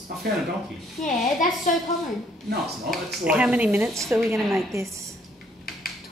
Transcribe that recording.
I found a donkey. Yeah, that's so common. No, it's not. It's like How many minutes are we going to make this?